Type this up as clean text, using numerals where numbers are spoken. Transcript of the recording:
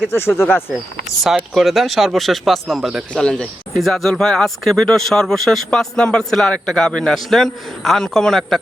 কিছু সুযোগ আছে। সাইড করে দেন, সর্বশেষ 5 নাম্বার দেখেন। চলেন যাই। ইজাজুল ভাই, আজকে ভিডিওর সর্বশেষ 5 নাম্বার ছিল আরেকটা গাভী নিয়ে আসলেন, আনকমন একটা।